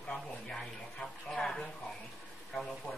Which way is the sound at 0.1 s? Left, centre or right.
Centre.